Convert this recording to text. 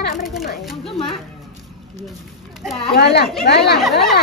Mriku, Mak. Monggo, Mak. Walah, walah, walah.